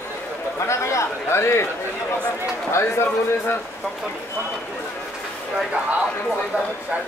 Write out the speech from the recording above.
हाँ जी, हाँ जी सर, बोलिए सर।